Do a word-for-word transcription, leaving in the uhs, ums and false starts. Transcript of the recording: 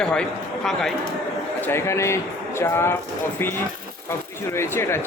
হয় ফাঁকাই। আচ্ছা, এখানে চা, কফি সব কিছু রয়েছে। এটা।